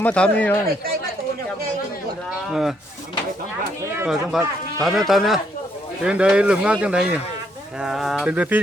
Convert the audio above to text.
มาถามนี่หน่อย เออ สัมภาษณ์ ถามนะ ถามนะ เป็นไดเริ่มงานจังไดเนี่ย ครับ เป็นไปปี